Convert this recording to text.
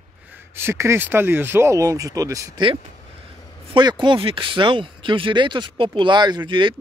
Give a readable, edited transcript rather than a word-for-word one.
Se cristalizou ao longo de todo esse tempo foi a convicção que os direitos populares, o direito